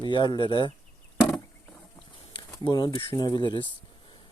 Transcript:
Yerlere bunu düşünebiliriz.